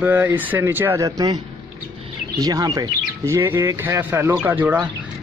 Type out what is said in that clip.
इससे नीचे आ जाते हैं। यहाँ पे ये एक है फैलो का जोड़ा।